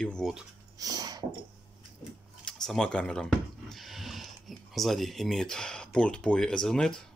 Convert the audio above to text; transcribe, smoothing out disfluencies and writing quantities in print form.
И вот сама камера. Сзади имеет порт PoE Ethernet.